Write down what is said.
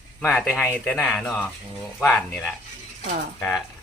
มาแต่ไฮ่แต่นาเนาะว่านนี่แหละ ค่ะ ก็